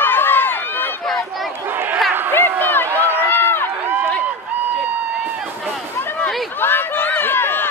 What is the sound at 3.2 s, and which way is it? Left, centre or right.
Run, left.